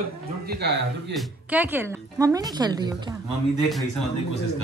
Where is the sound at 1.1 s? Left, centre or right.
Centre.